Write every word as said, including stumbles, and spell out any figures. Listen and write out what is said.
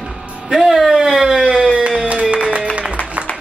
Yeay!